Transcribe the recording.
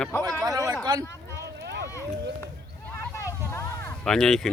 เอาไว้ก่อน เอาไว้ก่อน ปลาใหญ่ขึ้น